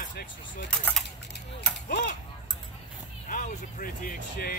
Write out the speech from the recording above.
It's extra slippery. Hook! That was a pretty exchange.